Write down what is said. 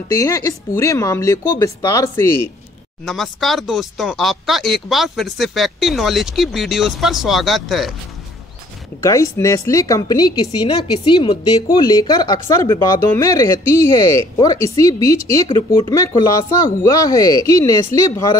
जानते हैं इस पूरे मामले को विस्तार से। नमस्कार दोस्तों, आपका एक बार फिर से फैक्टी नॉलेज की वीडियोस पर स्वागत है। Guys, Nestle company किसी न किसी मुद्दे को लेकर अक्सर विवादों में रहती है और इसी बीच एक रिपोर्ट में खुलासा हुआ है कि नेस्ले भारत।